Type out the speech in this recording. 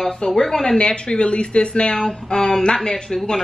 So we're going to naturally release this now. Not naturally, we're going to